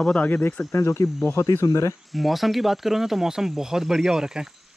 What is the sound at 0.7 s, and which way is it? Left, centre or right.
Speech, left.